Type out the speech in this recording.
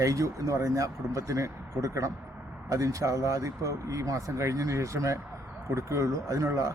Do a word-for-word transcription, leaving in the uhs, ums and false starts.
ഷൈജു എന്ന് പറയുന്ന കുടുംബത്തിന് കൊടുക്കണം. അത് ഇൻഷാ അള്ളാ അതിപ്പോൾ ഈ മാസം കഴിഞ്ഞതിന് ശേഷമേ കൊടുക്കുകയുള്ളൂ. അതിനുള്ള.